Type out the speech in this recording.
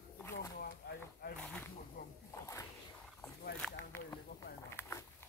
The ground now, I the whole ground pick up. The light can't go in, they go find out.